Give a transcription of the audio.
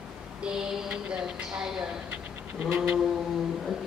Than the tiger.